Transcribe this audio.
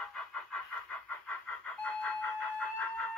(no speech)